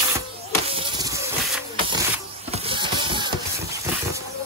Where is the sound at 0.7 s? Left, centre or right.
Centre.